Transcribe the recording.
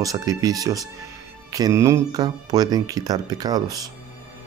Sacrificios que nunca pueden quitar pecados.